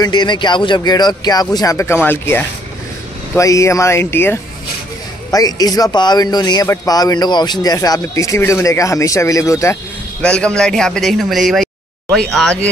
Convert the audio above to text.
Interior में क्या कुछ अपग्रेड और क्या कुछ यहाँ पे कमाल किया है। तो भाई ये हमारा इंटीरियर। भाई इस बार पावर विंडो नहीं है, but power window का ऑप्शन जैसे आपने पिछली वीडियो में देखा हमेशा अवेलेबल होता है। Welcome light यहाँ पे देखने को मिलेगी भाई। भाई आगे।